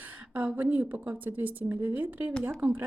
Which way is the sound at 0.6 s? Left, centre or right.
Right.